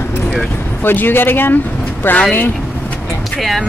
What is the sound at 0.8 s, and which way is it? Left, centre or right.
Speech, left.